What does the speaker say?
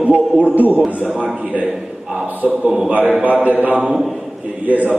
वो उर्दू हो। ज़बान की है। आप सबको मुबारकबाद देता हूँ कि ये।